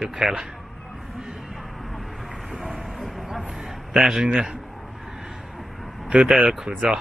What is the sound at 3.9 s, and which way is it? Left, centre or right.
Speech, centre.